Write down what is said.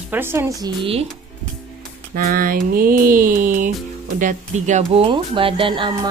Persen sih. Nah, ini udah digabung badan sama.